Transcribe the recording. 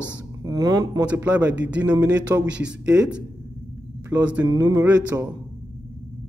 1 multiplied by the denominator, which is 8, plus the numerator.